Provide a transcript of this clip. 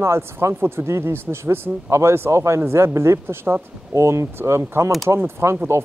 Als Frankfurt, für die, die es nicht wissen, aber ist auch eine sehr belebte Stadt und kann man schon mit Frankfurt auf